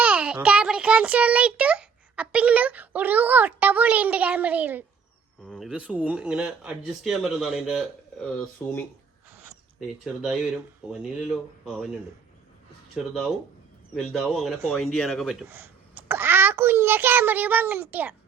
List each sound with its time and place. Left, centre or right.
0.0 s a child's voice: centre
10.0 s a man's voice: centre
13.9 s a man's voice: centre